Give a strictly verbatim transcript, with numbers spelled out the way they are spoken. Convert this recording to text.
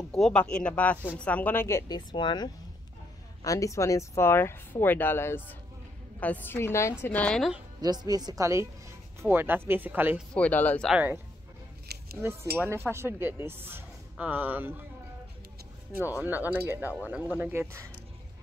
Go back in the bathroom. So I'm gonna get this one, and this one is for four dollars. Has three ninety-nine, just basically four. That's basically four dollars. All right, let me see one if I should get this. Um, no, I'm not gonna get that one. I'm gonna get.